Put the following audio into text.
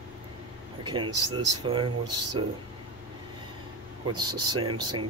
Against this phone, what's the Samsung